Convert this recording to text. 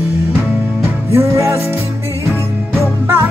You're asking me, will my